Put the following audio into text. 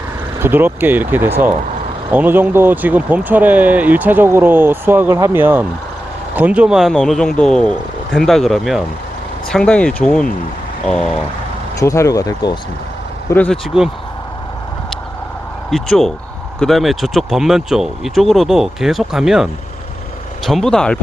부드럽게 이렇게 돼서 어느 정도 지금 봄철에 1차적으로 수확을 하면 건조만 어느 정도 된다 그러면 상당히 좋은 조사료가 될 것 같습니다. 그래서 지금 이쪽, 그 다음에 저쪽 법면 쪽, 이쪽으로도 계속 가면 전부 다.